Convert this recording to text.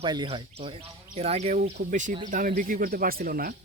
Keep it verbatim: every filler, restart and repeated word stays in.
পাইলে হয়। তো এর আগেও খুব বেশি দামে বিক্রি করতে পারছিল না।